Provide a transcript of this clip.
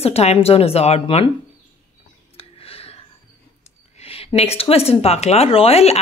So time zone is odd one. Next question பார்க்கலாம். Royal